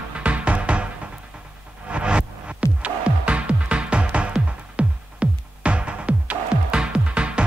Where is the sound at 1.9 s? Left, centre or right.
Right.